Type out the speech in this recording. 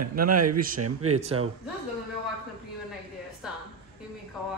Na najvišem WC-u. Znaš da nam je ovak, na primjer, negdje stan i mi kao.